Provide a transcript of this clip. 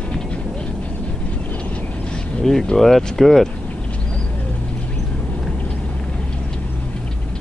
There you go, that's good.